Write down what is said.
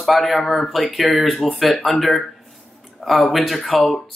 Body armor and plate carriers will fit under winter coat.